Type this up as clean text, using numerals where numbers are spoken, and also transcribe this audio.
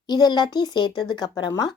இது எல்லாத்தையும் சேர்த்ததுக்கப்புறமா